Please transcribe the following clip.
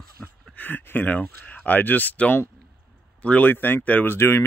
You know, I just don't really think that it was doing me